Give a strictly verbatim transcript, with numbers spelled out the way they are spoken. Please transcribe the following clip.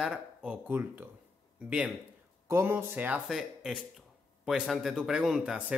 Oculto. Bien, ¿cómo se hace esto? Pues ante tu pregunta, ¿se